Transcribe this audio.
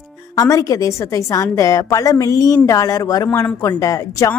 அமெரிக்க தேசத்தை சார்ந்த பல மில்லியன் டாலர் வருமானம் கொண்ட ஜான்